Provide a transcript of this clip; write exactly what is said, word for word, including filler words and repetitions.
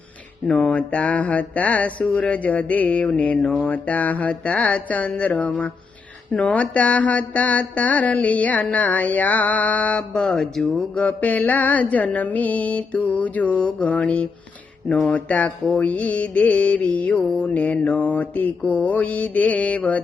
નહોતા હતા સૂરજ દેવને નહોતા હતા ચંદ્રમા, નહોતા હતા તારલિયાના યાબ, જુગ પેલા જન્મી તું જોગણી. નહોતા કોઈ દેવીઓને નહોતી કોઈ દેવ.